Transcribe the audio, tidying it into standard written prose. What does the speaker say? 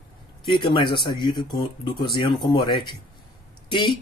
Fica mais essa dica do Cozinhando com Moretti. E